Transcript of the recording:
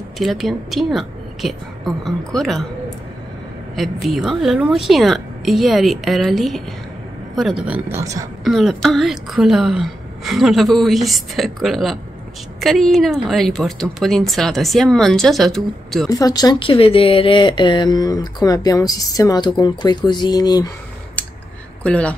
La piantina che oh, ancora è viva. La lumachina ieri era lì, ora dove è andata? Non la... Ah, eccola! Non l'avevo vista, eccola là. Che carina! Ora gli porto un po' di insalata, si è mangiata tutto. Vi faccio anche vedere come abbiamo sistemato con quei cosini, quello là.